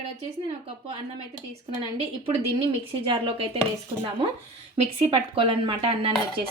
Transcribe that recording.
ఇక్కడ వచ్చేసి నేను ఒక కప్పు అన్నం అయితే తీసుకున్నానండి. ఇప్పుడు దీన్ని మిక్సీ జార్లోకి అయితే వేసుకుందాము. మిక్సీ పట్టుకోవాలన్నమాట అన్నాన్ని వచ్చేసి.